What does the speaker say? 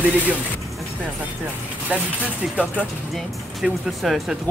Des légumes. Ça se ferme, ça se ferme. D'habitude, c'est Coca qui vient, tu sais, où tout se trouve.